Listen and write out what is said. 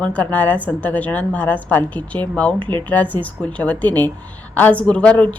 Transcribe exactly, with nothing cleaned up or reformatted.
करणाऱ्या संत गजानन महाराज पालखीचे mount Litera Zee स्कूलच्या वतीने आज गुरुवार रोजी.